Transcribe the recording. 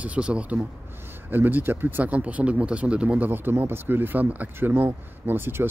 SOS Avortement. Elle me dit qu'il y a plus de 50% d'augmentation des demandes d'avortement parce que les femmes actuellement dans la situation